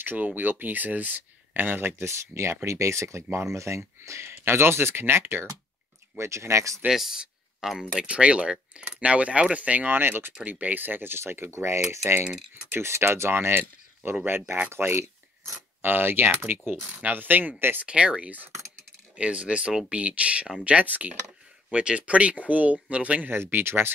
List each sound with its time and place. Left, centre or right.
0.0 s speech: right
2.6 s speech: right
6.1 s speech: right
6.9 s speech: centre
8.1 s speech: right
9.8 s speech: right
10.4 s speech: right
11.5 s speech: right
12.3 s speech: centre
12.7 s speech: right
14.7 s a sound: right
15.9 s speech: right
17.7 s speech: right
23.3 s speech: right